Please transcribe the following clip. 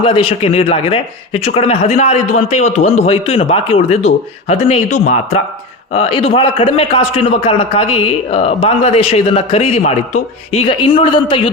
ಬಾಂಗ್ಲಾದೇಶಕ್ಕೆ ನೀಡಲಾಗಿದೆ. ಹೆಚ್ಚು ಕಡಿಮೆ 16 ಇದ್ದುವಂತೆ ಇವತ್ತು ಒಂದು ಹೋಯಿತು, ಇನ್ನು ಬಾಕಿ ಉಳಿದಿದ್ದು 15 ಮಾತ್ರ. ಇದು ಬಹಳ ಕಡಿಮೆ ಕಾಸ್ಟ್ ಎನ್ನುವ ಕಾರಣಕ್ಕಾಗಿ ಬಾಂಗ್ಲಾದೇಶ ಇದನ್ನು ಖರೀದಿ ಮಾಡಿತ್ತು. ಈಗ ಇನ್ನುಳಿದಂಥ ಯುದ್ಧ.